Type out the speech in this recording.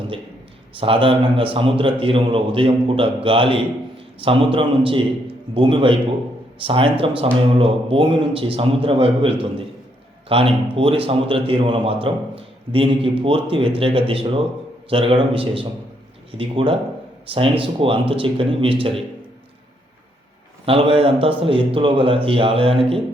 సాధారణంగా సముద్ర తీరంలో ఉదయం పూట గాలి సముద్రం నుంచి భూమి వైపు, సాయంత్రం సమయంలో భూమి నుంచి సముద్రం వైపు వెళ్తుంది. కానీ పూరి సముద్ర తీరంలో మాత్రం దీనికి పూర్తి వ్యతిరేక దిశలో జరగడం విశేషం. ఇది కూడా సైన్సుకు అంతు చిక్కని మిస్టరీ. 45 అంతస్తుల ఎత్తులో గల ఈ ఆలయానికి.